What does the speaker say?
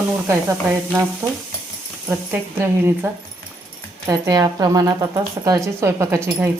उरकायचा प्रयत्न असतो प्रत्येक गृहिणीचा. त्या त्या प्रमाणात आता सकाळची स्वयंपाकाची घाई.